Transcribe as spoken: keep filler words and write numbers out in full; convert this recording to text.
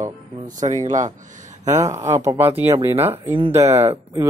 சரிங்களா? அப்போ பார்த்தீங்க அப்படின்னா இந்த.